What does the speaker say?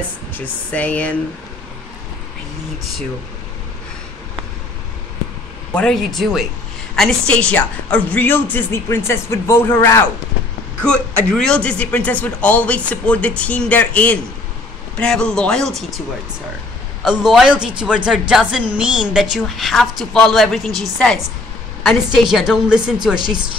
Just saying. I need to. What are you doing? Anastasia, a real Disney princess would vote her out. Good. A real Disney princess would always support the team they're in. But I have a loyalty towards her. A loyalty towards her doesn't mean that you have to follow everything she says. Anastasia, don't listen to her. She's